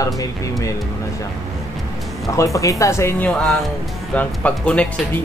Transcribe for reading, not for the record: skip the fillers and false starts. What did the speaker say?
Male female muna siya. Ako ipakita sa inyo ang pag-connect sa.